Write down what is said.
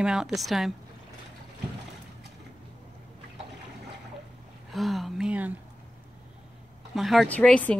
Out this time. Oh man. My heart's racing.